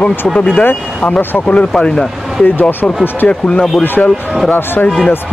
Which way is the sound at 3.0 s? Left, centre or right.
Left.